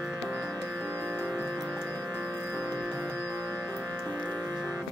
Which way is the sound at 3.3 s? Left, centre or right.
Right.